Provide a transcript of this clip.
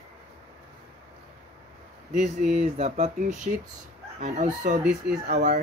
This is the plotting sheets, and also this is our